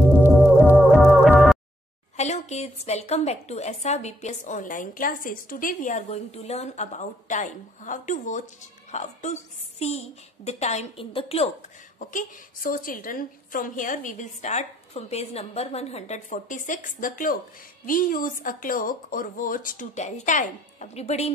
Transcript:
Hello kids, welcome back to SRBPS online classes. Today we are going to learn about time, how to watch, how to see the time in the clock. Okay, so children, from here we will start from page number 146, the clock. We use a clock or watch to tell time. Everybody